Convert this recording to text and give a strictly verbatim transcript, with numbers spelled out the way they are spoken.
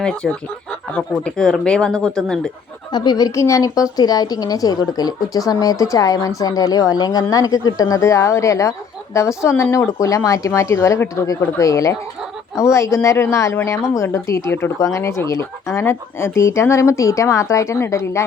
വെച്ച് നോക്കി. അപ്പോൾ കൂട്ടി കയറുമ്പേ വന്ന് കൊത്തുന്നുണ്ട്. അപ്പോൾ ഇവർക്ക് ഞാനിപ്പോൾ സ്ഥിരമായിട്ട് ഇങ്ങനെ ചെയ്ത് കൊടുക്കൽ. ഉച്ച സമയത്ത് ചായ മനസ്സേന്റെ ഇലയോ അല്ലെങ്കിൽ എന്നാ എനിക്ക് കിട്ടുന്നത് ആ ഒരു ഇല ദിവസം ഒന്നും തന്നെ കൊടുക്കില്ല, മാറ്റി മാറ്റി ഇതുപോലെ കെട്ടി തൂക്കി കൊടുക്കുക ചെയ്യലേ. അപ്പോൾ വൈകുന്നേരം ഒരു നാല് മണിയാകുമ്പം വീണ്ടും തീറ്റ ഇട്ട് കൊടുക്കും. അങ്ങനെ ചെയ്യൽ. അങ്ങനെ തീറ്റ എന്ന് പറയുമ്പോൾ തീറ്റ മാത്രമായിട്ട് തന്നെ ഇടലില്ല.